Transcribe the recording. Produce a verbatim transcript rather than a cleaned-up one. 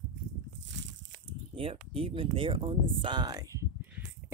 Yep, even there on the side.